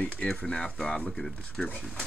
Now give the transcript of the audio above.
If and after I look at the description.